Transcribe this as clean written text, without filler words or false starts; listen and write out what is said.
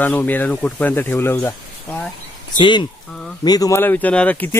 Melano कुठपर्यंत ठेवलं होता सीन? मी तुम्हाला विचारणार किती.